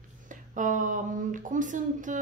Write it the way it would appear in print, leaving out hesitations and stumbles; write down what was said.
Cum sunt